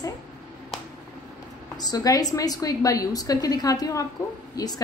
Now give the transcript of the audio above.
So guys, मैं इसको एक बार यूज़ करके दिखाती हूँ आपको। ये इसका।